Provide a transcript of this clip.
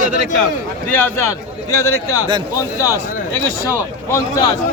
2000 2000 21 50 2150।